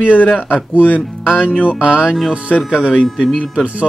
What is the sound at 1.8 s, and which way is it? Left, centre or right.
Speech, right.